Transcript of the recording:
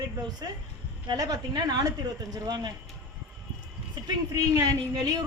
Blouse விலை பார்த்தீங்கன்னா 425 ரூபாங்க. ஷிப்பிங் ஃப்ரீங்க. நீங்கள் வெளியூர்.